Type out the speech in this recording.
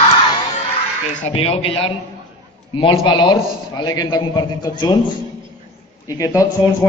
Que sapigueu que hi ha molts valors, vale, que hem de compartir tots junts i que tots som uns.